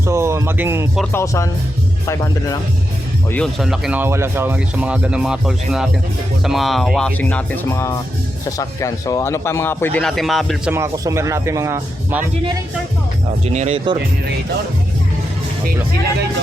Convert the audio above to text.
So maging 4,500 na lang. O yun, so ang laki na wala sa mga ganun mga tools natin, sa mga washing natin, sa mga sasakyan. So ano pa mga pwede natin mabuild sa mga customer natin, mga ma'am? Generator po. Ah, generator. Generator. Sale sila guys.